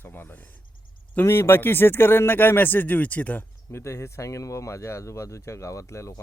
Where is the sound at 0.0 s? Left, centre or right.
Left.